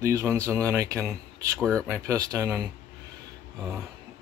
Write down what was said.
These ones, and then I can square up my piston and